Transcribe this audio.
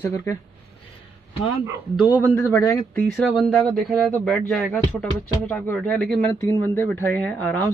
ऐसे करके। हाँ, दो बंदे तो बैठ जाएंगे, तीसरा बंदा अगर देखा जाए तो बैठ जाएगा, छोटा बच्चा तो टाइप का बैठ जाएगा, लेकिन मैंने तीन बंदे बिठाए हैं आराम।